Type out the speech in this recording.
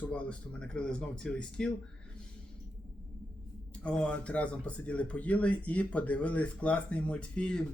То ми накрили знов цілий стіл. От, разом посиділи, поїли і подивились класний мультфільм.